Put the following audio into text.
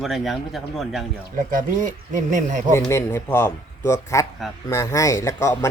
บ่ได้หยังมีแต่คำนวณอย่างเดียว แล้วก็มีเน้นๆให้พร้อม เน้นๆให้พร้อม ตัวคัด ครับ มาให้แล้วก็มา